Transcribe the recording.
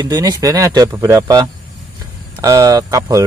Pintu ini sebenarnya ada beberapa cup holder.